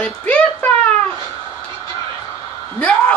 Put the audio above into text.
No!